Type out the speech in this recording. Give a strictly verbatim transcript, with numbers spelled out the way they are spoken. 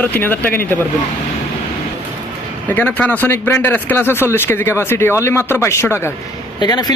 তিন হাজার টাকা নিতে পারবেন। এখানে প্যানাসনিক ব্র্যান্ডের স্কেল আছে, চল্লিশ KG capacity, only মাত্র বাইশশো টাকা। এখানে।